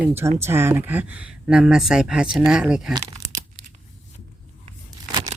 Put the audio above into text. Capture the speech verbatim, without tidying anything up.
หนึ่งช้อนชานะคะนำมาใส่ภาชนะเลยค่ะ